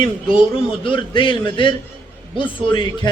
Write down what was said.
Doğru mudur, değil midir? Bu soruyu.